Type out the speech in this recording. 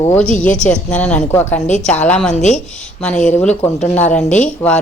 రోజు ఇవే చేస్తున్నానని అనుకోకండి. చాలామంది మన ఎరువులు కొంటున్నారండి. వారు.